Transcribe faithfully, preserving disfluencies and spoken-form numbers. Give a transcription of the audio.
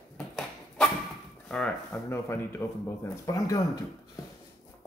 All right, I don't know if I need to open both ends, but I'm going to.